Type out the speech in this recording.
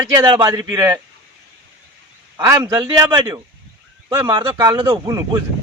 ચે દાળ બાજરી પીરે. હા, એમ જલ્દી આ બાજુ તો મારે તો કાલનું તો ઊભું ને ઊભું જ.